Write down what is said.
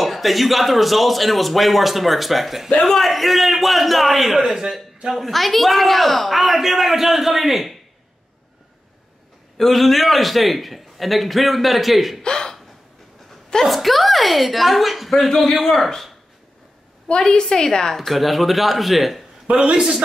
That you got the results and it was way worse than we're expecting. Then what? It was not either. What is it? Tell me. I need to know. I like Peter Baker tell us me. It was in the early stage, and they can treat it with medication. That's good. Why would? But it's gonna get worse. Why do you say that? Because that's what the doctor said. But at least it's